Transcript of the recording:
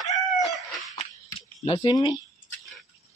Nasimmi.